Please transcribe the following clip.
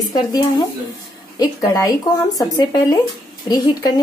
कर दिया है। एक कढ़ाई को हम सबसे पहले प्री हीट करने।